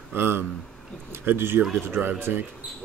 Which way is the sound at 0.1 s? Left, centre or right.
Right.